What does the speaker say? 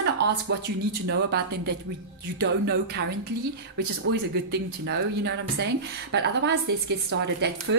Going to ask what you need to know about them that you don't know currently, which is always a good thing to know, you know what I'm saying? But otherwise, let's get started. That first